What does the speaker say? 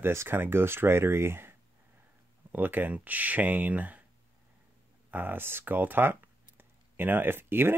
This kind of Ghost Ridery looking chain skull top. You know, if even